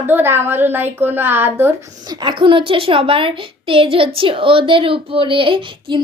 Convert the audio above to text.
আদর, আমারও নাই কোনো আদর। এখন হচ্ছে সবার তেজ হচ্ছে ওদের উপরে। কিন্তু।